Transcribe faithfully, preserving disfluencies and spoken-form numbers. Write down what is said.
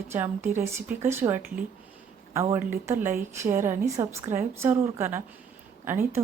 आमटी रेसिपी कशी वाटली? आवडली तर लाईक, शेअर आणि सबस्क्राईब जरूर करा. आणि.